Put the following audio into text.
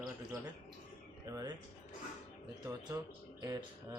একটু জলে। এবারে দেখতে পাচ্ছ এর।